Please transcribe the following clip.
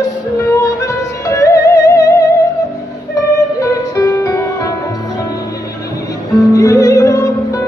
Suo pensier e dice così, io.